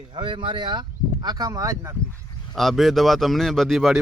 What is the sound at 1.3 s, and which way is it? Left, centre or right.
Speech, right.